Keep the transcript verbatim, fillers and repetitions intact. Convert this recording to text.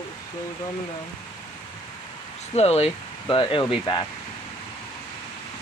Slowly coming down. Slowly, but it'll be back.